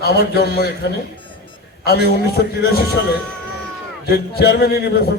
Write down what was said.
আমার জন্ম এখানে। আমি 1983 সালে যে চেয়ারম্যান নির্বাচন।